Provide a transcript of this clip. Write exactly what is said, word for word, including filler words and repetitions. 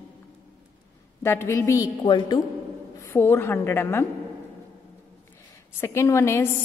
That will be equal to four hundred millimeters. Second one is